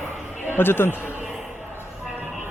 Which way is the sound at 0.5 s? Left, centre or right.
Left.